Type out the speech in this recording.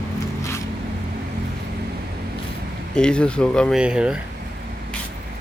อีซูซุก็มีเห็นไหม